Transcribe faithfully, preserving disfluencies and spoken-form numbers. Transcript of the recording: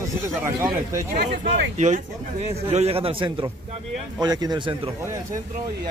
Sí les arrancaron el techo. Y hoy, y hoy llegan al centro. Hoy aquí en el centro. Hoy al centro y